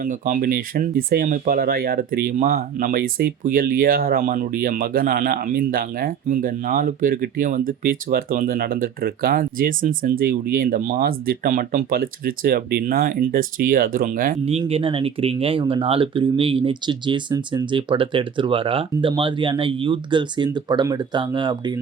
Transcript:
Combination. இசையமைப்பாளராக யாரு தெரியுமா? நம்ம இசை புயல் ஏஆர் ரஹ்மானுடைய மகனான அமீன் தாங்க. இவங்க 4 பேர்கிட்டயும் வந்து பேச்சுவார்த்தை வந்து நடந்துட்டு இருக்கா. ஜேசன் சஞ்சய் உடைய இந்த மாஸ் திட்டம் மட்டும் பளிச்சிடுச்சு அப்படின்னா இண்டஸ்ட்ரியே அதிருங்க. நீங்க என்ன நினைக்கிறீங்க? இவங்க 4 பேருமே இணைச்சு ஜேசன் சஞ்சய் படத்தை எடுத்துருவாரா? இந்த மாதிரியான யூத்கள் சேர்ந்து படம் எடுத்தாங்க அப்படின்னா.